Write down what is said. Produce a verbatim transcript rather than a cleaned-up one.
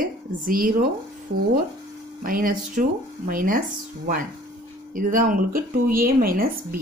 Zero, four, minus two, minus one. இதுதான் உங்களுக்கு two ஏ minus B.